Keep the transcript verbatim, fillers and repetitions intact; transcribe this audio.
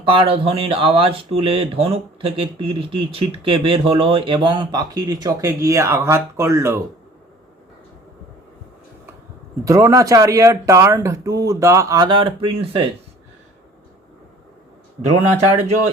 ধ্বনির আওয়াজ তুলে ধনুক থেকে তীরটি ছিটকে বের হলো এবং পাখির চোখে গিয়ে আঘাত করল। Dronacharya turned to the other princes. Dronacharya.